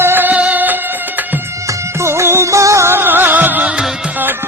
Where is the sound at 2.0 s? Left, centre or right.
Right.